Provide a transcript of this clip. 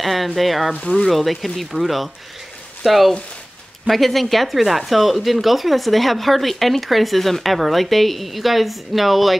And they are brutal. They can be brutal. So my kids didn't get through that. So didn't go through that. So they have hardly any criticism ever. Like you guys know,